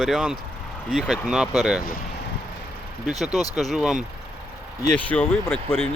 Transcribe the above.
Варіант їхати на перегляд. Більше того, скажу вам, є що вибрати, порівняти.